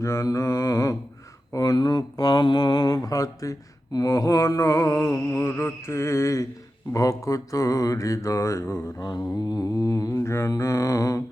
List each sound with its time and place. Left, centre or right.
0.0 s mantra: left
1.5 s mantra: left
9.0 s mantra: left